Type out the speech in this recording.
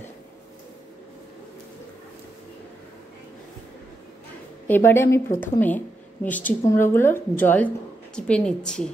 এবারে আমি প্রথমে মিষ্টি কুমড়োগুলো জল চিপে নিচ্ছি।